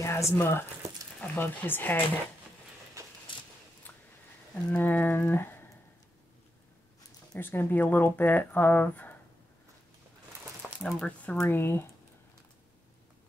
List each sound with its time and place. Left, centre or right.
0.0 s speech: left
3.3 s a sound: left
3.9 s a sound: left
4.6 s speech: left
7.3 s speech: left
10.8 s speech: centre
11.4 s speech: left